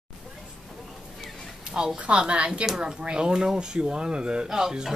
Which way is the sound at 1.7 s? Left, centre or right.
Centre.